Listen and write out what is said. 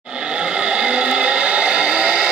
(no speech)